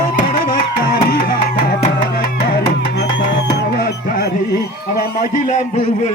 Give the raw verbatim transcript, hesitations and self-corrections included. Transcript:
படவக்காரி ஆத்தா படவக்காரி ஆத்தா படவக்காரி அவ மகிழம்பூவு.